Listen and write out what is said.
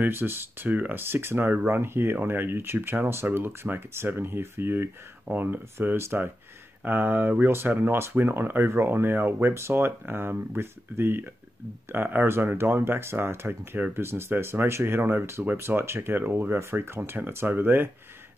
Moves us to a 6-0 run here on our YouTube channel, so we look to make it 7 here for you on Thursday. We also had a nice win over on our website with the Arizona Diamondbacks taking care of business there. So make sure you head on over to the website, check out all of our free content that's over there.